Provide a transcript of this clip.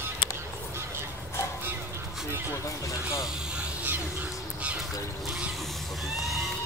Sí, puedo también.